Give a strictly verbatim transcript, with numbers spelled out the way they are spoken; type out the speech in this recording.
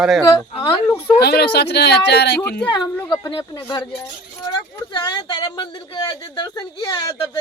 हम लोग सोच हम लोग सोच रहे हैं, चाह रहे हैं कि हम लोग अपने अपने घर जाए। गोरखपुर से आए, तारा मंदिर के आज दर्शन किया है तो।